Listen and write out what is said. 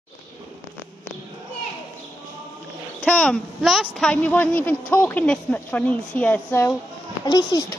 Tom, last time he wasn't even talking this much when he's here, so at least he's